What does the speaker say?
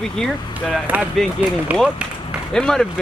Here that I have been getting whooped. It might have been.